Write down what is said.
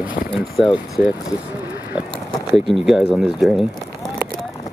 In South Texas. I'm taking you guys on this journey.